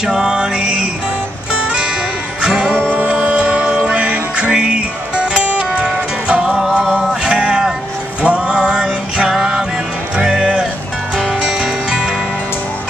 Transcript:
Shawnee, Crow and Cree all have one common thread.